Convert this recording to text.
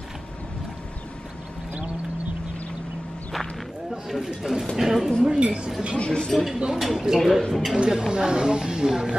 Alors pour moi, je me suis.